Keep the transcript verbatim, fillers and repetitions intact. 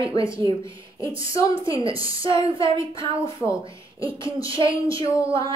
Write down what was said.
It with you. It's something that's so very powerful. It can change your life.